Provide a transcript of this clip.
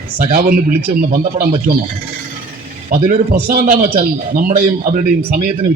സഖാവൊന്ന് വിളിച്ചൊന്ന് ബന്ധപ്പെടാൻ പറ്റുമോ നോക്കണം. അതിലൊരു പ്രശ്നം എന്താണെന്ന് വെച്ചാൽ നമ്മുടെയും അവരുടെയും സമയത്തിന്.